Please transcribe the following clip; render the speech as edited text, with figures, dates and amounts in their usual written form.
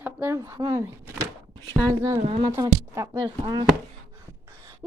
Kitaplarım falan. Şarjlar var. Matematik kitapları falan.